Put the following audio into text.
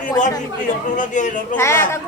হ্যাঁ।